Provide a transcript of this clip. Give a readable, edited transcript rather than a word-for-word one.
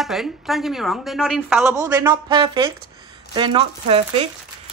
Happen. Don't get me wrong. They're not infallible. They're not perfect. They're not perfect.